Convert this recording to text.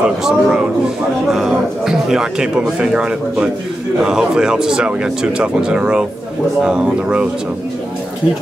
Focused on the road. I can't put my finger on it, but hopefully it helps us out. We got two tough ones in a row on the road. So.